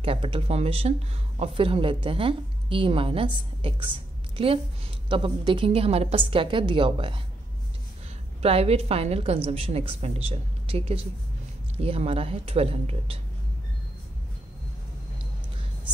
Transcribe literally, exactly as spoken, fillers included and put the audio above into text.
Capital formation, और फिर हम लेते हैं E minus x. Clear? तो अब अब देखेंगे हमारे पास क्या क्या दिया हुआ है। Private final consumption expenditure, ठीक है जी, ये हमारा है ट्वेल्व हंड्रेड।